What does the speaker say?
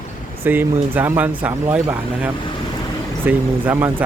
43,300 บาทนะครับ